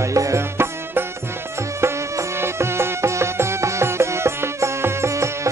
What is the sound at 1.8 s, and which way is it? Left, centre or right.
Music, right.